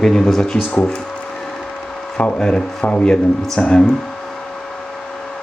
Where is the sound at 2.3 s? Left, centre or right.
Left.